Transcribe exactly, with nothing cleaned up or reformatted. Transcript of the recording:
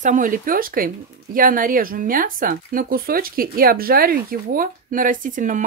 Самой лепешкой я нарежу мясо на кусочки и обжарю его на растительном